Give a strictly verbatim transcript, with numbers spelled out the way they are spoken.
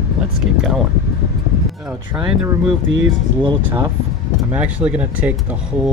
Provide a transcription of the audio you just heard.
Let's get going. So trying to remove these is a little tough. I'm actually gonna take the whole